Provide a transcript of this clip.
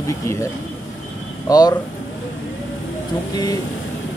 भी की है। और चूँकि